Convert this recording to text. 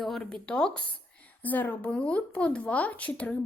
Орбітокс заробили по 2 чи 3.